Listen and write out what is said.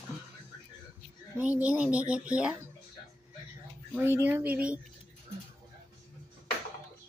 What are you doing, Big Here? What are you doing, baby?